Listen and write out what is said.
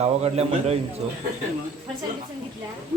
गावाकडल्या मंडळींचो.